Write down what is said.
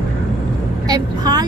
Empire.